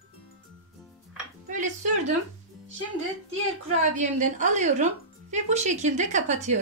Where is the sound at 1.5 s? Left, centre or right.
Right.